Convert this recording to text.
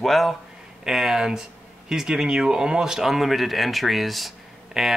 Well, and he's giving you almost unlimited entries. And